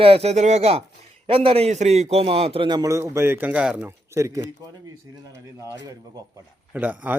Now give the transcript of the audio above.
സൈതലവേക്ക, എന്താണ് ഈ ശ്രീകോ മാത്രം നമ്മൾ ഉപയോഗിക്കാൻ കാരണം ശരിക്കും? എടാ.